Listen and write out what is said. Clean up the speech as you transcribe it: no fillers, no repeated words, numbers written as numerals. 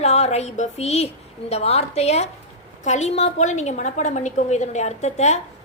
லா ரைப ஃபீஹ். இந்த வார்த்தையை கலிமா போல நீங்க மனப்பாடம் பண்ணிக்கோங்க. இதனுடைய அர்த்தத்தை.